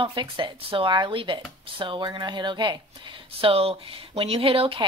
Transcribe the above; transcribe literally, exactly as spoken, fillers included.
Don't fix it, so I leave it. So we're gonna hit okay. So when you hit okay,